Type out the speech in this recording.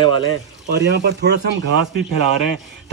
वाले हैं। और यहाँ पर थोड़ा सा हम घास भी फैला रहे हैं।